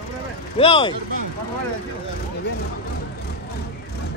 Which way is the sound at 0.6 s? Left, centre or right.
Centre.